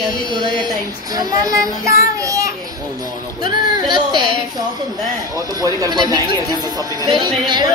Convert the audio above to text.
تھوڑا جیہا time spend. Oh no. No, not there. شوق ہوندا ہے۔ वो तो बोली कल को जाएंगे ऐसे हम लोग शॉपिंग। Very narrow.